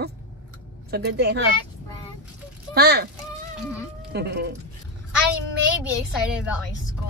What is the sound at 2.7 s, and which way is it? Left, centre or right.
Speech, right.